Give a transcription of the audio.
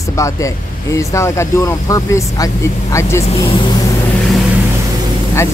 About that. And it's not like I do it on purpose. I just